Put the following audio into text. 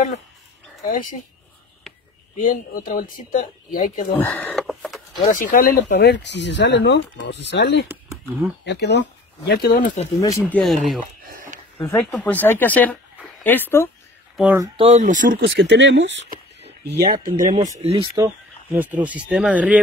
Ahí sí. Bien, otra vueltecita y ahí quedó. Ahora sí, jálele para ver si se sale, ¿no? No se sale. Ya quedó. Ya quedó nuestra primera cintilla de riego. Perfecto, pues hay que hacer esto por todos los surcos que tenemos y ya tendremos listo nuestro sistema de riego.